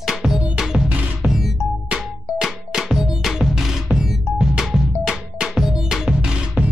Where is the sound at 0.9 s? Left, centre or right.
Right.